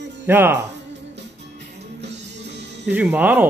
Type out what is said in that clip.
야, 니 지금 뭐하노?